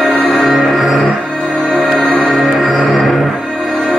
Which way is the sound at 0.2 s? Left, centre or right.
Centre.